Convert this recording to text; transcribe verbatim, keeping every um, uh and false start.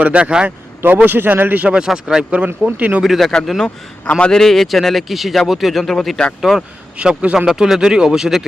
করে দেখায়। তো অবশ্যই চ্যানেলটি সবাই সাবস্ক্রাইব করবেন কন্টিনিউ ভিডিও দেখার জন্য। আমাদের এই চ্যানেলে কৃষি যাবতীয় যন্ত্রপাতি, ট্রাক্টর সব কিছু আমরা তুলে ধরি, অবশ্যই দেখতে।